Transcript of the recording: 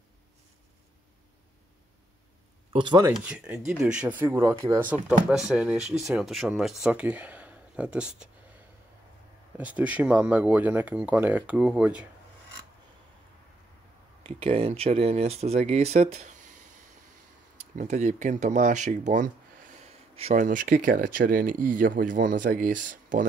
Ott van egy idősebb figura, akivel szoktam beszélni, és iszonyatosan nagy szaki. Tehát ezt ő simán megoldja nekünk anélkül, hogy ki kelljen cserélni ezt az egészet. Mert egyébként a másikban sajnos ki kellett cserélni így, ahogy van az egész panel.